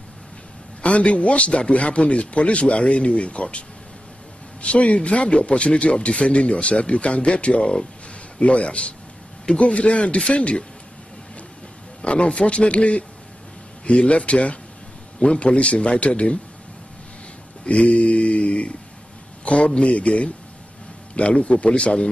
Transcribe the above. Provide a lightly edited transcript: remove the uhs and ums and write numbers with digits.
And the worst that will happen is police will arraign you in court. So you have the opportunity of defending yourself. You can get your lawyers to go over there and defend you. And unfortunately, he left here when police invited him. He called me again that, look, police have